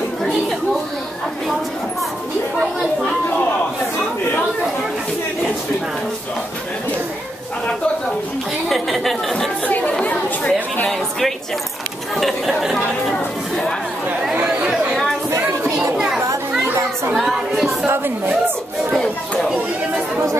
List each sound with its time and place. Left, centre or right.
8.6 s chatter: centre
9.7 s chatter: left
10.9 s a sound: centre
12.2 s chatter: centre
15.8 s children playing: centre
17.1 s a sound: centre
17.8 s chatter: right